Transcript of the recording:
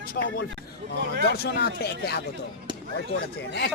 6 বল দর্শনা থেকে আগত বল করেছেন।